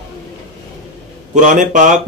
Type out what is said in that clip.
Quran Pak.